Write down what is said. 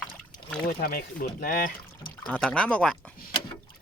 โอ้ยถ้าไม่หลุดนะ ตักน้ำบอกว่า